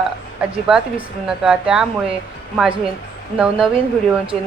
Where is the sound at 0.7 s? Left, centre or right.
Centre.